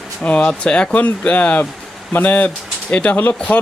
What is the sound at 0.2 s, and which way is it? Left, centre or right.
Speech, left.